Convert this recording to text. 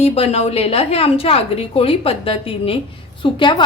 बनवलेलं हे आमच्या आगरी कोळी पद्धतीने सुक्या.